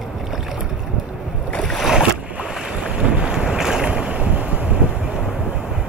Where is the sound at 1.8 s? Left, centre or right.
Centre.